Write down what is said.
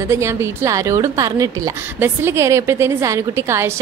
ഞാൻ വീട്ടിൽ ആരോടും പറഞ്ഞിട്ടില്ല. ബസ്സിൽ കയറിയപ്പോഴത്തേന് ജാനുക്കുട്ടി കാഴ്ച.